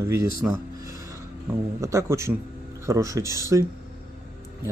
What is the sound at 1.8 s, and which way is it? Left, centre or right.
Speech, centre.